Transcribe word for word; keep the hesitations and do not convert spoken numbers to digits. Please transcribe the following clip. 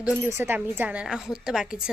दोन दिवसात आम्ही जाणार आहोत. तर बाकीचं.